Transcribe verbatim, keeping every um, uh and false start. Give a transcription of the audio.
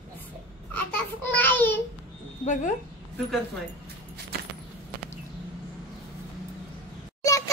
आता स्माईल. बघू. तू कर स्माईल.